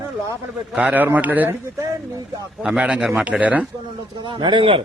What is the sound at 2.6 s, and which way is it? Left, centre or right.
A man's voice, centre.